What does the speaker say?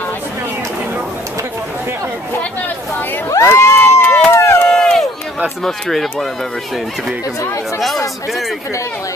That's the most creative one I've ever seen, to be completely honest. That was very creative.